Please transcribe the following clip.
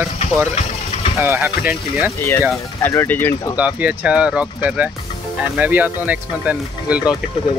For Happydent के लिए ना? Yes, advertisement. तो काफ़ी अच्छा रॉक कर रहा है एंड मैं भी आता हूँ next month and will rock it together.